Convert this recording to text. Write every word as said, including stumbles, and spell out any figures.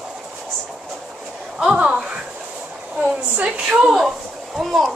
Oh. Oh, So cool. Oh my.